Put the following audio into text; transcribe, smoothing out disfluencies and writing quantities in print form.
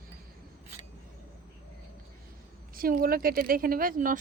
শিমগুলো কেটে দেখে নেবে, নষ্ট।